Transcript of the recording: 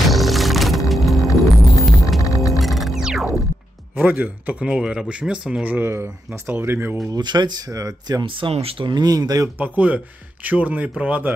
Вроде только новое рабочее место, но уже настало время его улучшать, тем самым, что мне не дают покоя черные провода.